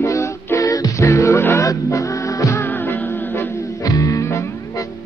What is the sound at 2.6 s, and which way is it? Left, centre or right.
Music, left.